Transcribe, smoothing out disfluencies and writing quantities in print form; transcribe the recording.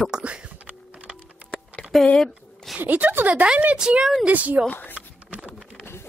曲。5つで題名違うんですよ。